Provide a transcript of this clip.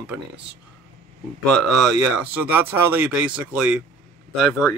Companies. But yeah, so that's how they basically divert.